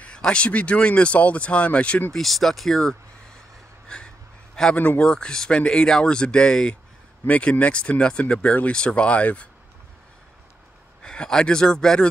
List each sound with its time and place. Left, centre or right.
0.0 s speech: centre
2.1 s speech: centre
4.7 s speech: left
5.0 s speech: centre
7.2 s speech: left
11.0 s a man's voice: centre